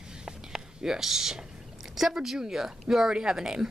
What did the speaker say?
Yes. Except for Junior. You already have a name.